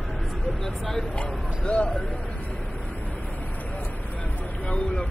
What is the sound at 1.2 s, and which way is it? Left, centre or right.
Speech, left.